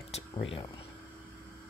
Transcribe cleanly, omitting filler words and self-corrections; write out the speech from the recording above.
Real.